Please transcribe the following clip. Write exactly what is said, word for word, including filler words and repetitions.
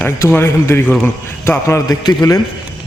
একদম আর এখানে দেরি করবো না। তো আপনারা দেখতেই পেলেন।